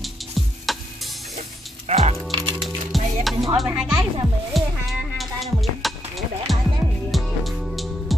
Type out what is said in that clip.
Mày dẹp điện thoại mày hai cái sao mày hai tay đâu mày bẻ ba cái thì.